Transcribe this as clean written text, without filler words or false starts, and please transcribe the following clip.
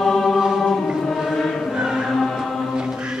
Homeward bound.